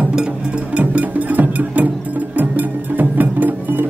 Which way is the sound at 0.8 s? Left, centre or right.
Right.